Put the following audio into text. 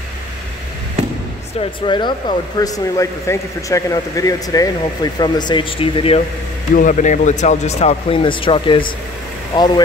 Starts right up. I would personally like to thank you for checking out the video today, and hopefully from this HD video, you will have been able to tell just how clean this truck is all the way.